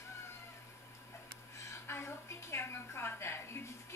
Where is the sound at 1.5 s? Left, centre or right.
Left.